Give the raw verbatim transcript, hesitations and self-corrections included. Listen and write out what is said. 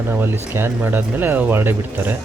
ನಾವಲ್ಲಿ ಸ್ಕ್ಯಾನ್ ಮಾಡಾದ್ಮೇಲೆ ಒಳಗಡೆ ಬಿಡ್ತಾರೆ.